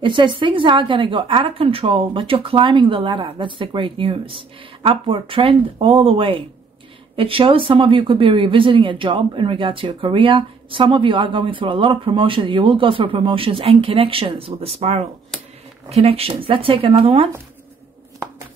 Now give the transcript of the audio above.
It says things are going to go out of control, but you're climbing the ladder. That's the great news. Upward trend all the way. It shows some of you could be revisiting a job in regard to your career. Some of you are going through a lot of promotions. You will go through promotions and connections with the spiral. Connections. Let's take another one.